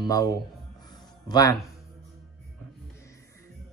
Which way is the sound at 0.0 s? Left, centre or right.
Centre.